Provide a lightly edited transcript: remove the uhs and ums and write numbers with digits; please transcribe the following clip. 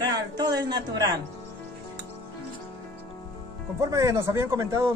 Todo es natural. Conforme nos habían comentado